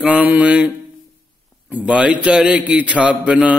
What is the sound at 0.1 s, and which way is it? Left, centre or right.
Speech, right.